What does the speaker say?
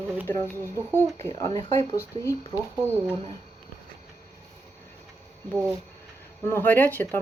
Відразу з духовки, а нехай постоїть, прохолоне. Бо воно гаряче там.